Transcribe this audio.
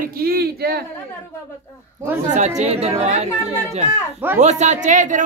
की जय। बोल साचे दरबार की जय। बोल साचे।